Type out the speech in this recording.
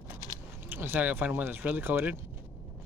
So I gotta find one that's really coated.